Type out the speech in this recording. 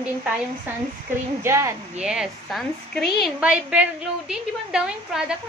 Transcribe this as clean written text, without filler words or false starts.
Din tayong sunscreen dyan. Yes, sunscreen by Bell Glow din. Di ba ang daming product?